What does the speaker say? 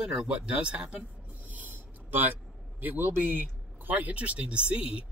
or what does happen, but it will be quite interesting to see.